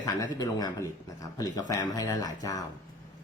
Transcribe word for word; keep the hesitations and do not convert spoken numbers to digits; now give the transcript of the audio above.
ฐานะที่เป็นโรงงานผลิตนะครับ ผลิตกาแฟมาให้หลายๆเจ้า